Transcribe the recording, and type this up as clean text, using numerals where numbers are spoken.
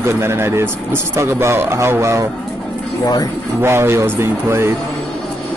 Good Metaknight is. Let's just talk about how well Wario is being played.